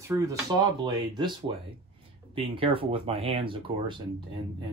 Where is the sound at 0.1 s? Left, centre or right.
Centre.